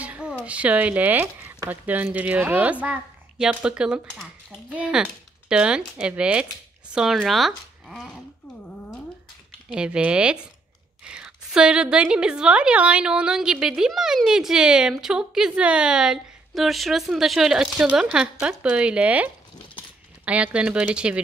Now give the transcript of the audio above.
Bu. Şöyle. Bak döndürüyoruz. Bak. Yap bakalım. Bak. Heh, dön. Evet. Sonra. Bu. Evet. Sarı Dani'miz var ya, aynı onun gibi değil mi anneciğim? Çok güzel. Dur şurasını da şöyle açalım. Heh, bak böyle. Ayaklarını böyle çevir.